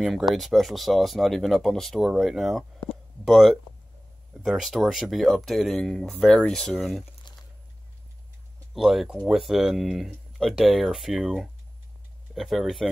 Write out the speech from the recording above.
Grade special sauce, not even up on the store right now. But their store should be updating very soon. Like within a day or few, if everything.